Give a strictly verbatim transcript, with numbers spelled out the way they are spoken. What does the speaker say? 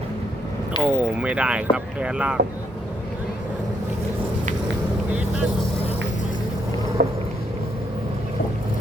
โอ้ ไม่ได้ครับแพ้ล่าง